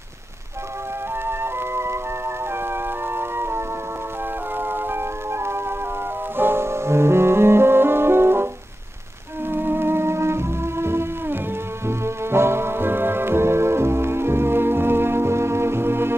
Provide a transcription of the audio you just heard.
(no speech)